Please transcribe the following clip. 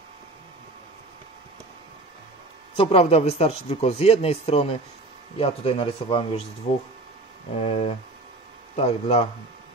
Co prawda wystarczy tylko z jednej strony. Ja tutaj narysowałem już z dwóch. Tak, dla